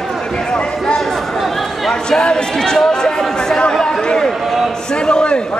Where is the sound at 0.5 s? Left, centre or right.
Left.